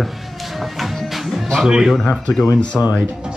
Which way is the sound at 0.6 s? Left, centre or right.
Centre.